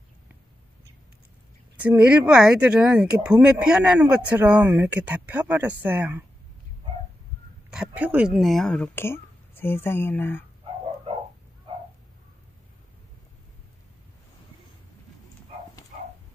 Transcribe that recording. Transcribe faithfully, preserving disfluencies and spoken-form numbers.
지금 일부 아이들은 이렇게 봄에 피어나는 것처럼 이렇게 다 펴버렸어요. 다 피고 있네요. 이렇게. 세상에나.